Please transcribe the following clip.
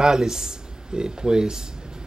Pues.